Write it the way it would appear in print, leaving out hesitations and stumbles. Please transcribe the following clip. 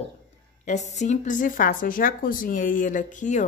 É simples e fácil. Eu já cozinhei ele aqui, ó.